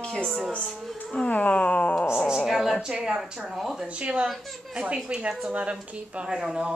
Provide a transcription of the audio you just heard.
Kisses. Oh. See, she gotta let Jay have a turn holding. Sheila, I think we have to let him keep them. I don't know.